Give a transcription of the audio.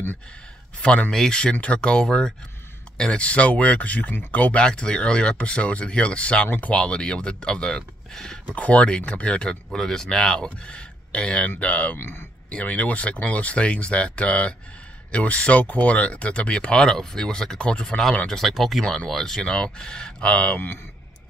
Funimation took over. And it's so weird because you can go back to the earlier episodes and hear the sound quality of the recording compared to what it is now. And I mean, it was like one of those things that it was so cool to be a part of. It was like a cultural phenomenon, just like Pokemon was, you know.